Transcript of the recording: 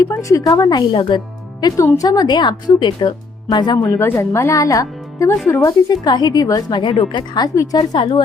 पण शिकावं नाही लागत, ते तुमच्यामध्ये आपसूक येतं. माझा मुलगा जन्माला आला तेव्हा सुरुवातीचे काही दिवस माझ्या डोक्यात हाच विचार चालू.